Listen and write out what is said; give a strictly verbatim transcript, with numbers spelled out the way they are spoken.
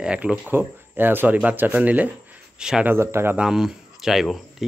এক লক্ষ, সরি বাচ্চাটা নিলে ষাট হাজার টাকা দাম চাইবো, ঠিক।